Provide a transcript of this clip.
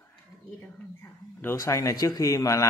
Đỗ xanh là trước khi mà làm.